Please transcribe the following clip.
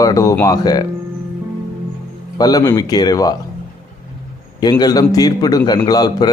மன்றாடுவோமாக. வல்லமை மிக்க இறைவா, எங்களிடம் தீர்ப்பிடும் கண்களால் பிறர்.